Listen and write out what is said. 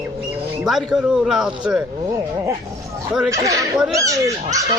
বাইর করে ওরা হচ্ছে করে কিতা করে।